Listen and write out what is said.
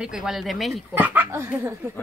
Rico, igual el de México.